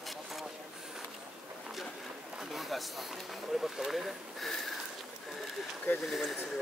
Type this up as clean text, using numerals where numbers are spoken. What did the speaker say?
Ok, quindi.